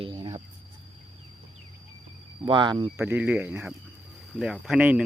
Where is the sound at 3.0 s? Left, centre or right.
Centre.